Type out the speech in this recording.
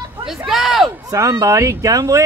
Let's go! Somebody come with.